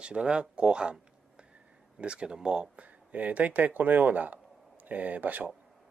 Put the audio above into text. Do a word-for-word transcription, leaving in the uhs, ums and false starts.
ちらが後半ですけども、えー、大体このような、えー、場所。